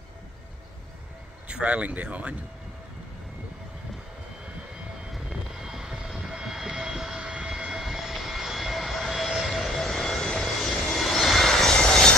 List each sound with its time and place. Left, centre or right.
1.5 s speech: right
5.1 s vehicle: centre